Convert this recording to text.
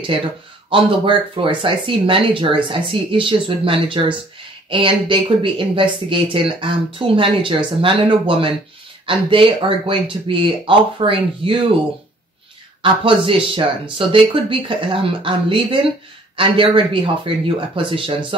On the work floor. So I see managers, I see issues with managers, and they could be investigating two managers, a man and a woman, and they are going to be offering you a position. So they could be leaving and they're going to be offering you a position. So